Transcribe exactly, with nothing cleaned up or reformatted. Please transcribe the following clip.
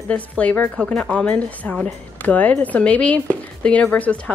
This flavor, coconut almond, sound good. So maybe the universe was telling